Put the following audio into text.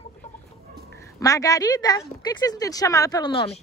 Margarida? Por que que vocês não tentam chamar ela pelo nome?